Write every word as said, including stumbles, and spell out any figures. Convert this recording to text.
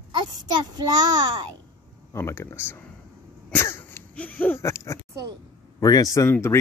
It's the fly. Oh my goodness. See. We're gonna send the